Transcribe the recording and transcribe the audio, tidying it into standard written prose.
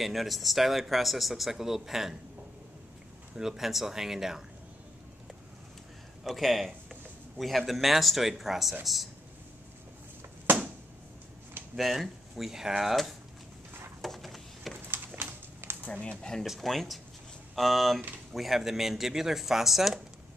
Okay, notice the styloid process looks like a little pen, a little pencil hanging down. Okay, we have the mastoid process. Then we have, grab me a pen to point, we have the mandibular fossa.